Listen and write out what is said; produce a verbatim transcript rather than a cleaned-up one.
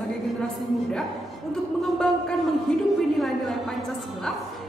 Sebagai generasi muda untuk mengembangkan, menghidupi nilai-nilai Pancasila.